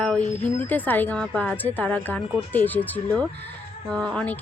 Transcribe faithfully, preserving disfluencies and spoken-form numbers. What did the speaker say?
ওই হিন্দিতে সারেগামাপা আছে, তারা গান করতে এসেছিলো। অনেকে।